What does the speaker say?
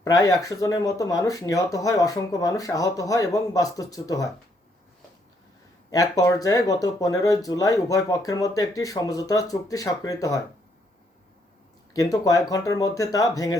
প্রায় 100 জনের মতো মানুষ নিহত হয়, অসংখ্য মানুষ আহত হয় এবং বাস্তুচ্যুত হয়। এক পর্যায়ে গত 15 জুলাই উভয় পক্ষের মধ্যে একটি সমঝোতা চুক্তি স্বাক্ষরিত হয়, কিন্তু কয়েক ঘন্টার মধ্যে তা ভেঙে।